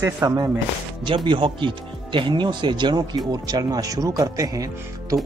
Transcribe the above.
समय में जब यह कीट टहनियों से जड़ों की ओर चलना शुरू करते हैं तो।